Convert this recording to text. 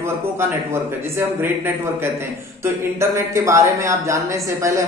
नेटवर्कों का नेटवर्क है, जिसे हम ग्रेट नेटवर्क कहते हैं। तो इंटरनेट के बारे में आप जानने से पहले।